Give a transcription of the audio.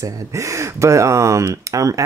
Sad. But I'm